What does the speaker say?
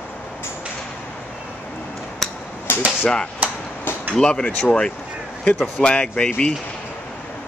Good shot. Loving it, Troy. Hit the flag, baby.